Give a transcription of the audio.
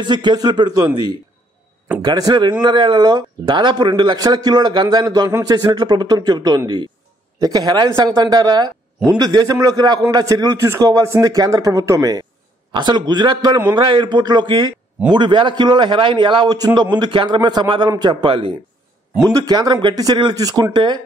కేసులు పెడుతోంది. గడిచిన 2.5 ఏళ్లలో దాదాపు 2 లక్షల కిలోల గంజాయిని ధ్వంసం చేసినట్లు ప్రభుత్వం చెబుతోంది. ఇక హెరాయిన్ సంగతి అంటారా? ముందు దేశంలోకి రాకుండా చర్యలు తీసుకోవాల్సింది కేంద్ర ప్రభుత్వమే. అసలు గుజరాత్లోని ముంద్రా ఎయిర్పోర్టులోకి 3000 కిలోల హెరాయిన్ ఎలా వచ్చిందో ముందు కేంద్రమే సమాధానం చెప్పాలి. ముందు కేంద్రం గట్టి చర్యలు తీసుకుంటే